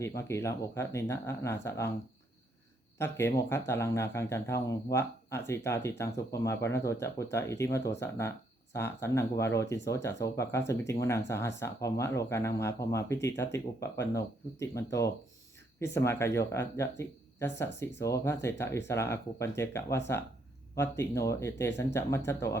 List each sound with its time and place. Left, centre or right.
0.0 s speech: centre
3.0 s speech: centre